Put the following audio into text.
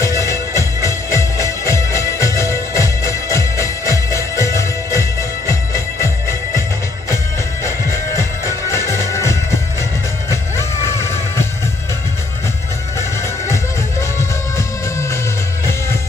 (no speech)